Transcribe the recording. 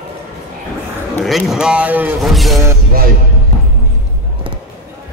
Ringfrei, Runde 2.